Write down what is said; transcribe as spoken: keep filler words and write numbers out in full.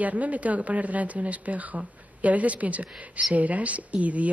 Me tengo que poner delante de un espejo. Y a veces pienso, serás idiota.